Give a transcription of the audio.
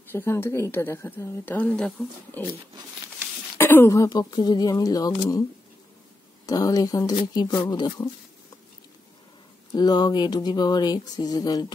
সেখান থেকে এইটা দেখাতে হবে। তাহলে দেখো, এই উভয় পক্ষে যদি আমি লগ নিই, তাহলে এখান থেকে কি পাবো? দেখো, log a to the power x is equal to